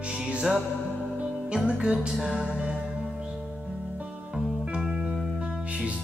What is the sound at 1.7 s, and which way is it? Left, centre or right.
Music, right.